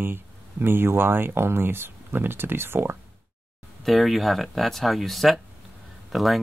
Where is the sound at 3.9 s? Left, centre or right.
Centre.